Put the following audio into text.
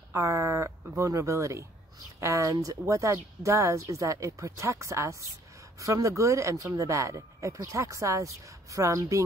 our vulnerability. And what that does is that it protects us from the good and from the bad. It protects us from being